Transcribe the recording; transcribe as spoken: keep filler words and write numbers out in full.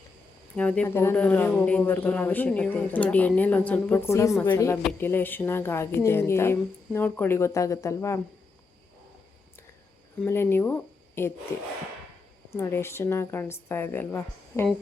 ಯಾವುದೇ ಪೌಡರ್ ಹೋಗೋವರೆಗೂ ಅವಶ್ಯಕತೆ ಇಲ್ಲ. ನೋಡಿ, ಎಣ್ಣೆಲಿ ಒಂದು ಸ್ವಲ್ಪ ಕೂಡ ಮಸಾಲ ಬಿಟ್ಟಿಲ್ಲ, ಎಷ್ಟು ಚೆನ್ನಾಗಿ ಆಗಿದೆ ಅಂತ ನೋಡ್ಕೊಳ್ಳಿ, ಗೊತ್ತಾಗುತ್ತಲ್ವಾ? ಆಮೇಲೆ ನೀವು ಎತ್ತಿ ನೋಡಿ, ಎಷ್ಟು ಚೆನ್ನಾಗಿ ಕಾಣಿಸ್ತಾ ಇದೆ ಅಲ್ವಾ?